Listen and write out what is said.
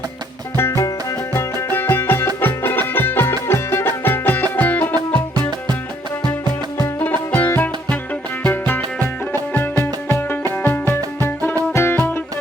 (no speech)